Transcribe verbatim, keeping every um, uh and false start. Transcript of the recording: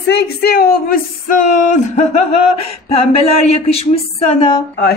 Seksi olmuşsun. Pembeler yakışmış sana. Ay.